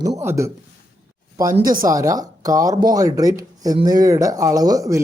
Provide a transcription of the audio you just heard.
അത്. പഞ്ചസാര, കാർബോഹൈഡ്രേറ്റ് എന്നിവയുടെ അളവ്.